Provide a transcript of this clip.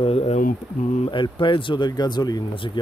È il pezzo del Gazzolin, si chiama.